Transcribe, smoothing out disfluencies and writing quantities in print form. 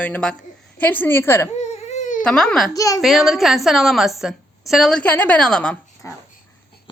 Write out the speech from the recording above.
Oyunu bak. Hepsini yıkarım. Tamam mı? Ceza. Ben alırken sen alamazsın. Sen alırken de ben alamam. Tamam.